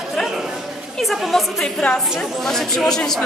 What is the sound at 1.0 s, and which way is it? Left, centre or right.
A woman's voice, centre.